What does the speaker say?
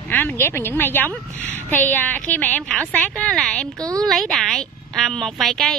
Mình ghép vào những mai giống. Thì khi mà em khảo sát á, là em cứ lấy đại một vài cây.